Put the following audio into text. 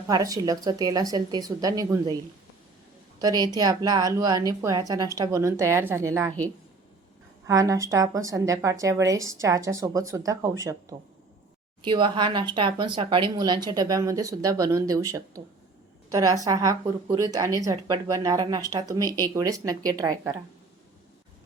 फार शिल्लकचं तेल असेल ते सुद्धा निघून जाईल. तर येथे आपला आलू आणि पोह्याचा नाश्ता बनवून तयार झालेला आहे. हा नाश्ता आपण संध्याकाळच्या वेळेस चहाच्या सोबतसुद्धा खाऊ शकतो किंवा हा नाश्ता आपण सकाळी मुलांच्या डब्यामध्ये सुद्धा बनवून देऊ शकतो. तर असा हा कुरकुरीत आणि झटपट बनणारा नाश्ता तुम्ही एक वेळेस नक्की ट्राय करा.